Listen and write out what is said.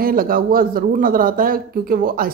लगा हुआ ज़रूर नज़र आता है, क्योंकि वो।